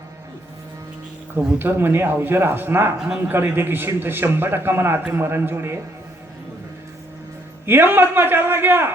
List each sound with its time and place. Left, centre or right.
1.5 s a man's voice: right
7.6 s a man's voice: right